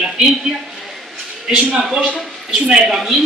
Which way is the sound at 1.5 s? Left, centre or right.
Centre.